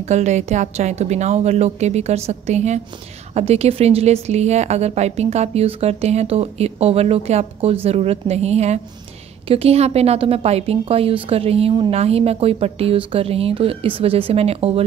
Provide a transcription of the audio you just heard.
निकल रहे थे। आप चाहें तो बिना ओवरलॉक के भी कर सकते हैं। अब देखिए फ्रिंज लेस ली है, अगर पाइपिंग का आप यूज़ करते हैं तो ओवरलॉक की आपको ज़रूरत नहीं है, क्योंकि यहाँ पे ना तो मैं पाइपिंग का यूज़ कर रही हूँ ना ही मैं कोई पट्टी यूज़ कर रही हूँ, तो इस वजह से मैंने ओवर।